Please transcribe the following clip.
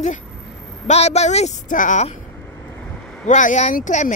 By barista Ryan Clement.